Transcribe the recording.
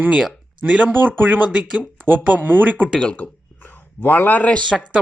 നിലമ്പൂർ കുഴിമന്തിക്കും ഒപ്പം മൂരിക്കുട്ടികൾക്കും വളരെ.